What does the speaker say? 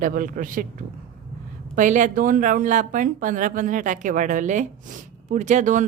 Double crochet 2. पहिल्या दोन राऊंडला आपण 15-15 टाके वाढवले. पुढच्या दोन.